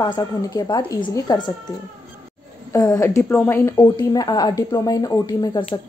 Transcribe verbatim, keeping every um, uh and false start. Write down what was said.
Pass out होने के बाद ईजिली कर सकते हो। Diploma in O T में diploma in O T में कर सकते।